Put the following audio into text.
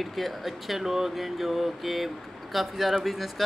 के अच्छे लोग हैं जो कि काफ़ी ज़्यादा बिजनेस कर।